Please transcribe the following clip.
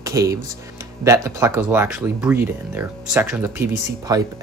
Caves that the plecos will actually breed in. They're sections of PVC pipe.